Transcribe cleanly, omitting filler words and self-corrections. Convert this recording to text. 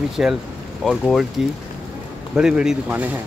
और गोल्ड की बड़ी बड़ी दुकानें हैं।